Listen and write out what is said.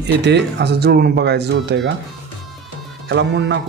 येथे असं जुळवून बघायचं जुळतंय का. ह्याला मुंडा.